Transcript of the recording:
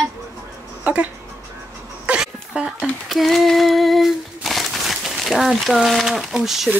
Okay. Fat again. Got the, oh shit.